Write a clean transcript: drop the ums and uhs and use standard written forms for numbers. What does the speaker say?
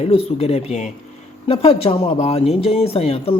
လို့ဆိုခဲ့တဲ့အပြင် နှစ်ဖက်ကြားမှာပါ ငြိမ်းချမ်းရေးဆိုင်ရာသတ်မှ